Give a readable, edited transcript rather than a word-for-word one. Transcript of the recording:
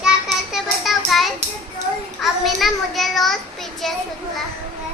क्या करते बताओ गाइस, अम्मी ना मुझे रोज पीछे सुनना।